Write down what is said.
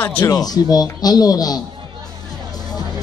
Benissimo, allora.